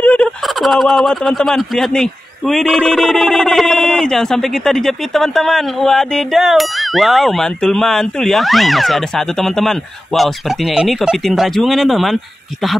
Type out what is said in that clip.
Aduh. Wah, wah, wah, teman-teman, lihat nih. Widih, di, di, di, di, di. Jangan sampai kita dijepit teman-teman. Wadidaw. Wow, mantul-mantul ya. Masih ada satu teman-teman. Wow, sepertinya ini kepiting rajungan ya teman. Kita harus